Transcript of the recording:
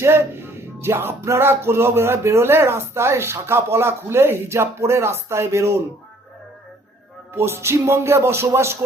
যে আপনারা কোথাও বেরোলে রাস্তায় শাখা পলা খুলে হিজাব পরে রাস্তায় বেরোন। পশ্চিমবঙ্গে বসবাস।